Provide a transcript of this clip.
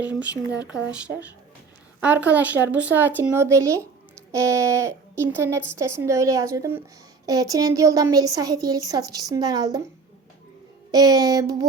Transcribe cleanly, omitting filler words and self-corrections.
Şimdi arkadaşlar. Arkadaşlar, bu saatin modeli internet sitesinde öyle yazıyordum. Trendyol'dan Melisa hediyelik satıcısından aldım. Bu.